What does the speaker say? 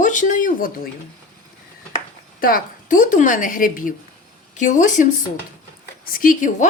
Проточною водою. Так, тут у мене грибів кіло 700. Скільки у вас?